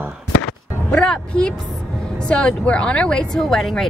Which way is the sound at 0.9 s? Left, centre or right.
Centre.